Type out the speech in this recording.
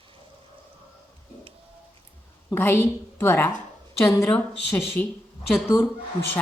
घाई त्वरा, चंद्र शशी, चतुर हुशार.